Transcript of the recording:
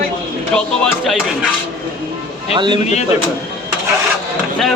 যতবার চাইবেন একদিন নিয়ে দেখুন। স্যার।